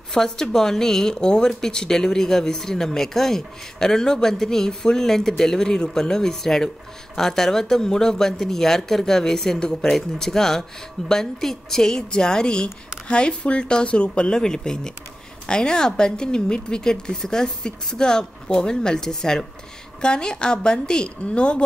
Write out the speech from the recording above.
First బాల్ని over pitch డెలివరీగా విసిరిన McCoy రెండో బంతిని full length delivery రూపంలో విసిరాడు. ఆ తర్వాత మూడో బంతిని యార్కర్గా వేసేందుకు ప్రయత్నించగా బంతి చేయి జారి high full toss రూపంలో వెళ్ళిపోయింది. అయినా ఆ బంతిని మిడ్ వికెట్ దిశగా సిక్స్గా పోవెల్ మలిచేశాడు. కానీ ఆ బంతి నో.